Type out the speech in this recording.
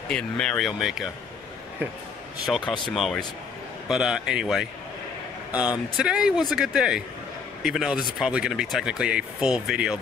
In Mario Maker. Shell costume always. But anyway, today was a good day. Even though this is probably going to be technically a full video.